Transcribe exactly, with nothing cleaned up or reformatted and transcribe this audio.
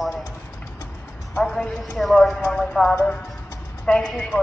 Morning. Our gracious dear Lord and Heavenly Father, thank you for